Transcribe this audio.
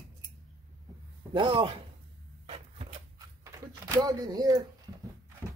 Now, put your jug in here.